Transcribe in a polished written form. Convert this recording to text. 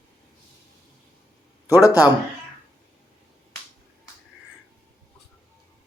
थोडं थांब.